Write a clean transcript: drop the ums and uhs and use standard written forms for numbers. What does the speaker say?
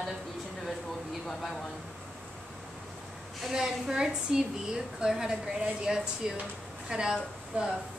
Of each individual bead one by one. And then for our TV, Claire had a great idea to cut out the